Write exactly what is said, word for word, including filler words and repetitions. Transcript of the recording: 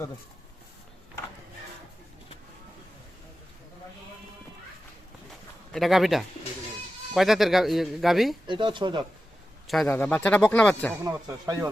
এটা গাভীটা কয় দাঁতের গা- ইয়ে, গাভী? এটা ছয় দাঁত। ছয় দাঁত। বাচ্চাটা বকনা বাচ্চা? বকনা বাচ্চা, সাইওয়াল।